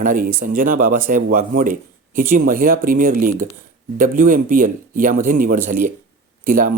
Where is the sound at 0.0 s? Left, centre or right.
Right.